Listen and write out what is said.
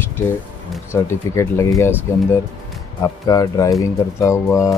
Certificate लगेगा इसके अंदर। आपका ड्राइविंग करता हुआ।